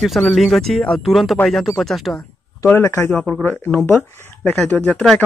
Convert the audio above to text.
ଡିସ୍କ୍ରିପ୍ସନ୍ରେ link ଅଛି, ଆଉ ତୁରନ୍ତ ପାଇଯାଆନ୍ତୁ 50 ଟଙ୍କା। ତଳେ ଲେଖା ହେଇଥିବ ଆପଣଙ୍କର ନମ୍ବର ଲେଖା ହେଇଥିବ। ଯେତେଟା।